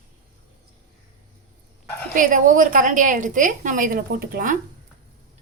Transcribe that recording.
இப்போ இதை ஒவ்வொரு கரண்டியாக எடுத்து நம்ம இதில் போட்டுக்கலாம்.